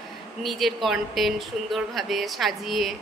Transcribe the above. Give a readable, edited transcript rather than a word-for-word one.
নিজের কন্টেন্ট সুন্দরভাবে সাজিয়ে।